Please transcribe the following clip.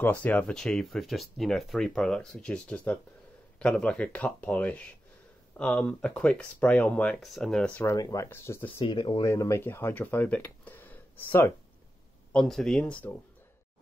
Glossy I've achieved with just, you know, three products, which is just a kind of like a cut polish, a quick spray on wax, and then a ceramic wax just to seal it all in and make it hydrophobic. So, onto the install.